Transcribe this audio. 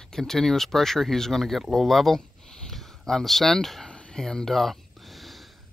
Continuous pressure, he's going to get low level on the send, and